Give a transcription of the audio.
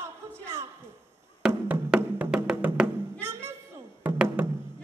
Ɔkogye ako. Nyame so.